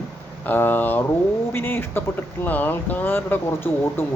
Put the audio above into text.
റോബിനെ ഇഷ്ടപ്പെട്ടിട്ടുള്ള ആൾക്കാരുടെ കുറച്ച് വോട്ടും.